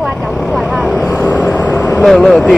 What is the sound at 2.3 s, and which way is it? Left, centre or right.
Speech, centre.